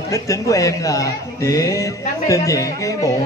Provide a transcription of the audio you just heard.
Đích chính của em là để trình diễn cái bộ.